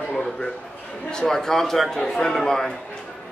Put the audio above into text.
A little bit. So I contacted a friend of mine.